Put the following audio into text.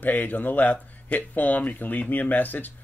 Page on the left. Hit form. You can leave me a message.